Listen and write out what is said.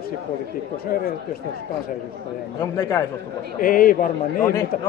Poliitikko, se on erityisesti kansanedustaja. No, mutta nekään ei suostu koskaan. Ei varmaan niin, No niin, mutta.